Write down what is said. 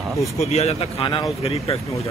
तो उसको दिया जाता खाना, उस गरीब का इसमें हो जाता।